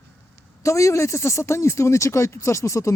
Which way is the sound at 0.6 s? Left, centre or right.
Left.